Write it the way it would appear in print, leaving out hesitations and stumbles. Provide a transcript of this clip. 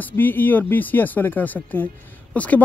BE और BCS वाले कर सकते हैं। उसके बाद।